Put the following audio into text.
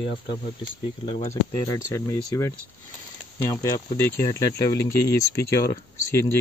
After market speaker लगवा सकते हैं। राइट साइड में AC vents. यहाँ पे आपको देखिए हेडलाइट लेवलिंग के, ESP के और CNG।